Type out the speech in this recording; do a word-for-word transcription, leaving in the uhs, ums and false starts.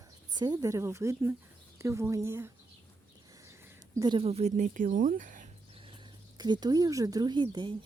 Це деревовидна півонія. Деревовидний піон квітує вже другий день.